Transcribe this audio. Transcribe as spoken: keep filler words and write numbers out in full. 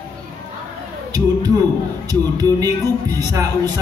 Jodoh, jodoh niku bisa usaha.